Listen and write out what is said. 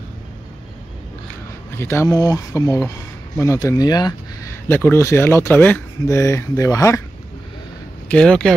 Aquí estamos, como, bueno, tenía la curiosidad la otra vez de bajar. Creo que